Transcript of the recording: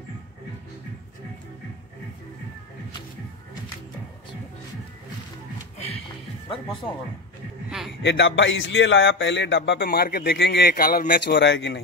ये डब्बा इसलिए लाया, पहले डब्बा पे मार के देखेंगे कलर मैच हो रहा है कि नहीं।